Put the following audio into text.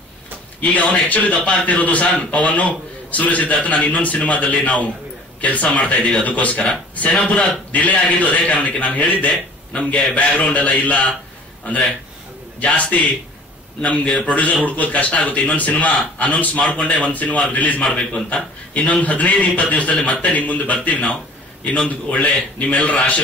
ಈಗ ಅವನು ಆಕ್ಚುಲಿ ದಪ್ಪ ಆಗ್ತಿರೋದು ಸರ್ ಪವನ್ ಸೂರ್ಯ ಸಿದ್ಧಾರ್ಥ. ನಾನು ಇನ್ನೊಂದು ಸಿನಿಮಾದಲ್ಲಿ ನಾವು ಕೆಲಸ ಮಾಡ್ತಾ ಇದ್ದೀವಿ, ಅದಕ್ಕೋಸ್ಕರ ಸೇನಾಪುರ ಡಿಲೇ ಆಗಿದ್ದು ಅದೇ ಕಾರಣಕ್ಕೆ. ನಾನು ಹೇಳಿದ್ದೆ ನಮ್ಗೆ ಬ್ಯಾಕ್ ಗ್ರೌಂಡ್ ಎಲ್ಲ ಇಲ್ಲ ಅಂದ್ರೆ ಜಾಸ್ತಿ ನಮ್ಗೆ ಪ್ರೊಡ್ಯೂಸರ್ ಹುಡ್ಕೋದ್ ಕಷ್ಟ ಆಗುತ್ತೆ, ಇನ್ನೊಂದು ಸಿನಿಮಾ ಅನೌನ್ಸ್ ಮಾಡ್ಕೊಂಡೆ ಒಂದ್ ಸಿನಿಮಾ ರಿಲೀಸ್ ಮಾಡ್ಬೇಕು ಅಂತ. ಇನ್ನೊಂದು 15-20 ದಿವಸದಲ್ಲಿ ಮತ್ತೆ ನಿಮ್ ಮುಂದೆ ಬರ್ತೀವಿ ನಾವು, ಇನ್ನೊಂದು ಒಳ್ಳೆ ನಿಮ್ಮೆಲ್ಲರ ಆಶೀರ್ವಾದ.